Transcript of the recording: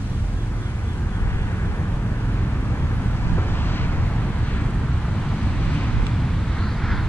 (no speech)